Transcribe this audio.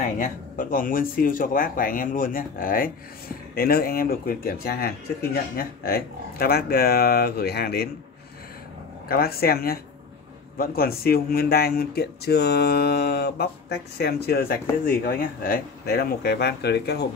Này nhá, vẫn còn nguyên siêu cho các bác và anh em luôn nhá. Đấy, đến nơi anh em được quyền kiểm tra hàng trước khi nhận nhá. Đấy, các bác gửi hàng đến các bác xem nhá, vẫn còn siêu nguyên đai nguyên kiện, chưa bóc tách xem, chưa rạch rất gì các bác nhá. Đấy, đấy là một cái van click kết hộp.